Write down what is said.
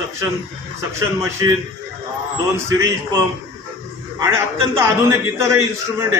Suction machine, दोन syringe pump आणि अत्यंत आधुनिक इतरही इन्स्ट्रुमेंट.